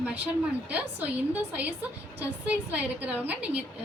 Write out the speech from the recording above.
Measurement. So இந்த size chest சைஸில் இருக்கிறவங்க நீங்கள்.